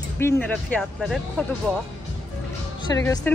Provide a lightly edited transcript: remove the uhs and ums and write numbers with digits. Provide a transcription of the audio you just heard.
1000 lira fiyatları. Kodu bu. Şöyle göstereyim.